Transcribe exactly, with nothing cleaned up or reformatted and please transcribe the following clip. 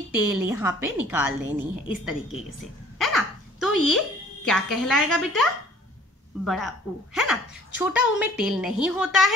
Tell यहाँ पे निकाल देनी है इस तरीके से, है ना। तो ये क्या कहलाएगा बेटा? बड़ा ऊ, है ना। छोटा ऊ में टेल नहीं होता है।